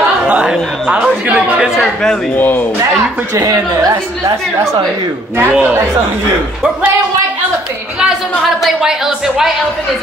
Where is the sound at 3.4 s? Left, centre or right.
Right.